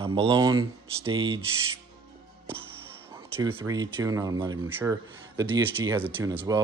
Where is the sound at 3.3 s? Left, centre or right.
Centre.